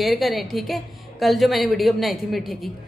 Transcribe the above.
Share करें, ठीक है। कल जो मैंने वीडियो बनाई थी मीठे की।